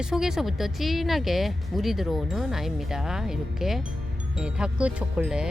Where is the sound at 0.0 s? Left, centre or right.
Centre.